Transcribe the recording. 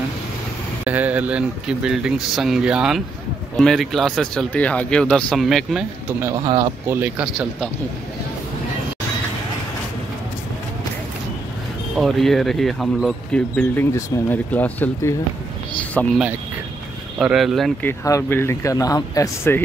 है एलन की बिल्डिंग संज्ञान। मेरी क्लासेस चलती है आगे उधर सम्यक में, तो मैं वहाँ आपको लेकर चलता हूँ। और ये रही हम लोग की बिल्डिंग जिसमें मेरी क्लास चलती है, सम्यक। और एलन की हर बिल्डिंग का नाम एस से ही।